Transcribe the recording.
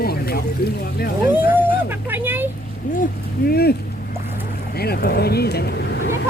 ดึงออกแล้ว โอ้ปลาคอใหญ่ ไหนล่ะปลาคอยี่ไหนล่ะ?